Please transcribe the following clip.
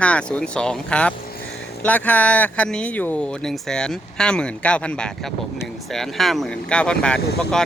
502 ครับ ราคาคันนี้อยู่ 159,000 บาทครับผม 159,000 บาท อุปกรณ์